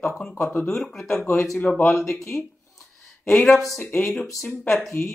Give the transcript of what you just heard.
তখন কতদূর কৃতজ্ঞ হয়েছিল বল দেখি। এইরূপ সিম্প্যাথি